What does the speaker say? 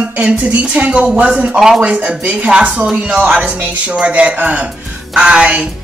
And to detangle wasn't always a big hassle, you know. I just made sure that I